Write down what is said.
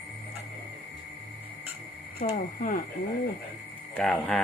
95โอ้ 95